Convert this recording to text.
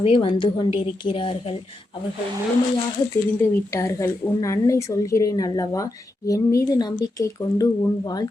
வந்து கொண்டிருக்கிறார்கள். அவர்கள் முழுமையாக திருந்திவிட்டார்கள். உன் அன்னை சொல்கிறேன் அல்லவா? என் மீது நம்பிக்கை கொண்டு உன்.